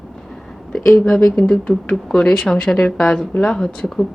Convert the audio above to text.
তো এইভাবে কিন্তু টুকটুক করে সংসারের কাজগুলা হচ্ছে খুব।